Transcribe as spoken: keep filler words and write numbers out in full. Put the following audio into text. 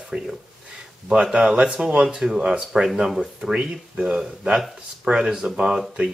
For you. But uh, let's move on to uh, spread number three. The, that spread is about the